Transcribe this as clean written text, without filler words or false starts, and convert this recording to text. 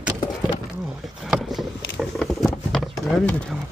Oh, look at that. It's ready to come.